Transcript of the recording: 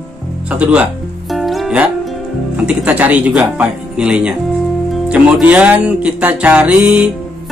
12 ya. Nanti kita cari juga apa nilainya. Kemudian kita cari.